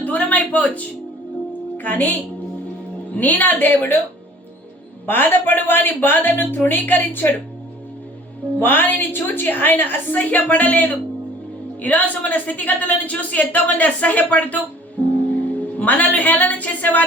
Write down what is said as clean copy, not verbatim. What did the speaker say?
దూరం అయిపోవచ్చు. కానీ నీ నా దేవుడు బాధపడు వాని బాధను తృణీకరించడు. వారిని చూచి ఆయన అసహ్యపడలేదు. ఈరోజు మన స్థితిగతులను చూసి ఎంతో మంది అసహ్యపడుతూ మనల్ని హేళన చేసేవారు.